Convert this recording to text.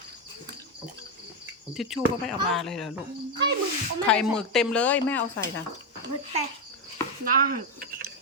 ทิชชู่ก็ไม่เอามาเลยเหรอลูก ไข่หมึก ไข่หมึกเต็มเลยแม่เอาใส่นะ หมึกแต่ ได้